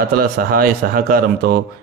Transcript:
దాతల సహాయ సహకారంతో.